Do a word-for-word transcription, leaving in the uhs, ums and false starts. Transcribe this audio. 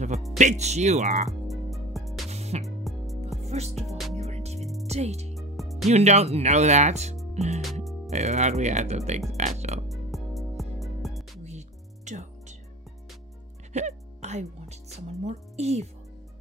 Of a bitch you are. Well, first of all, we weren't even dating. You don't know that. I thought we had something special. We don't. I wanted someone more evil.